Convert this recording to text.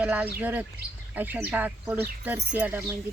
लाल जरत अशा डाग पडूस तर त्याला म्हणजे.